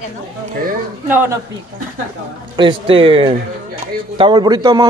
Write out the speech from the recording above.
No, no pica. Estaba el burrito más.